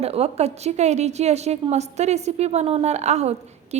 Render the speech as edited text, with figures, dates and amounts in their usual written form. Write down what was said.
व कच्ची कैरीची अशी एक मस्त रेसिपी बनवणार आहोत की.